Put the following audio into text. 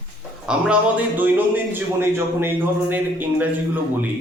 আমরা আমাদের দৈনন্দিন জীবনে যখন এই ধরনের ইংরাজিগুলো বলি,